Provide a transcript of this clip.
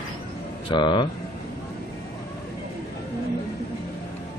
자.